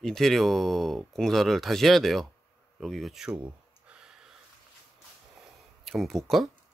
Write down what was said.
인테리어 공사를 다시 해야 돼요. 여기 이거 치우고 한번 볼까?